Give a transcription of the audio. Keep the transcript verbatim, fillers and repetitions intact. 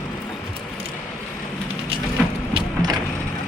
(no speech)